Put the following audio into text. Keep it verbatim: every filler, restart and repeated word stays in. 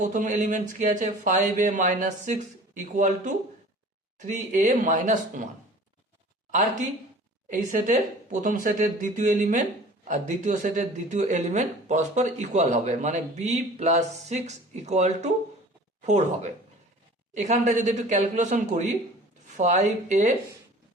প্রথম এলিমেন্টস কি আছে five a minus six equal to three a minus one আর কি এই সেটের প্রথম সেটের দ্বিতীয় এলিমেন্ট আর দ্বিতীয় সেটের দ্বিতীয় এলিমেন্ট পরস্পর ইকুয়াল হবে মানে b plus six equal to four হবে এখানটা যদি একটু ক্যালকুলেশন করি ফাইভ এ।